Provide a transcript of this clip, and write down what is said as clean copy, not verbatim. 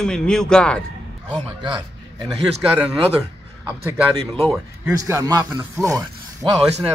New God. Oh my God. And here's God in another. I'm going to take God even lower. Here's God mopping the floor. Wow, isn't that